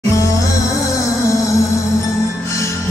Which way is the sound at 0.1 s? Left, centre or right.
Left.